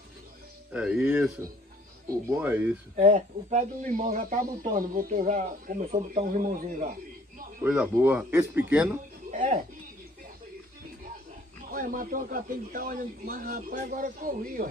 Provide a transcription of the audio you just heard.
É isso. O bom é isso. É, o pé do limão já tá botando, botou já, começou a botar um limãozinho já. Coisa boa. Esse pequeno? É. Olha, matou uma capim que tá olhando, mas rapaz, agora que eu vi, ó.